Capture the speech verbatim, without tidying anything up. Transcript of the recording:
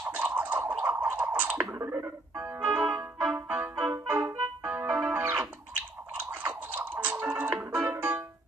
(no speech)